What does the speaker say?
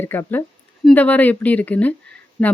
இருக்காப்புல. இந்த வாரம் எப்படி இருக்குன்னு.